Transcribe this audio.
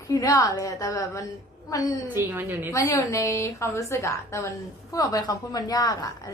คิดไม่ออกเลยอะแต่แบบมัน จริงมันอยู่ใน มันอยู่ในความรู้สึกอะแต่มันพูดออกไปคำพูดมันยากอะ